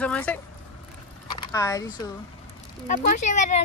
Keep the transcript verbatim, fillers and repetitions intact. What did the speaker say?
Så må jeg se. Ej, de er søde. Og prøv at se, hvad der.